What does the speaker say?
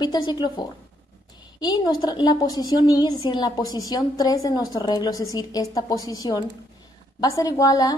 Peter Ciclofor. Y la posición I, es decir, la posición 3 de nuestro arreglo, es decir, esta posición, va a ser igual a